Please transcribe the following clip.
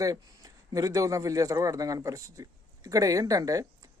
నిరుద్యోగులను ఫిల్ చేస్తారో కూడా అర్థం కాని పరిస్థితి. ఇక్కడ ఏంటంటే